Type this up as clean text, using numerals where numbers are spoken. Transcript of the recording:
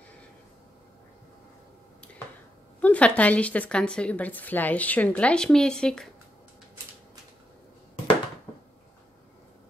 Nun verteile ich das Ganze über das Fleisch schön gleichmäßig.